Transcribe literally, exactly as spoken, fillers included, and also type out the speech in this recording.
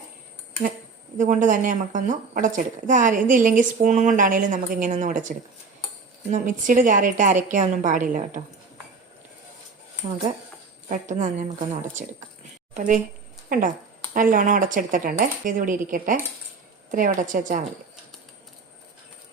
ഇതുകൊണ്ട് തന്നെ നമുക്കൊന്ന് ഉടച്ചെടുക്കാം. ഇത് ഇതില്ലെങ്കിൽ സ്പൂണും കൊണ്ടാണെങ്കിലും നമുക്കിങ്ങനെ ഒന്ന് ഉടച്ചെടുക്കാം. ഒന്ന് മിക്സിയുടെ ജാറിയിട്ട് അരയ്ക്കാനൊന്നും പാടില്ല കേട്ടോ. നമുക്ക് പെട്ടെന്ന് തന്നെ നമുക്കൊന്ന് ഉടച്ചെടുക്കാം. അപ്പോൾ ദേ കണ്ടോ, നല്ലോണം ഉടച്ചെടുത്തിട്ടുണ്ട്. ഇതുകൂടി ഇരിക്കട്ടെ. ഇത്രയും ഉടച്ച് വെച്ചാൽ മതി.